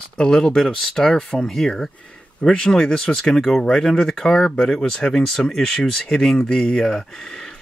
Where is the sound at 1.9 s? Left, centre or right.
Left.